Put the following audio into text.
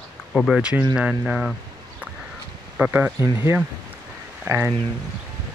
Aubergine and pepper in here, and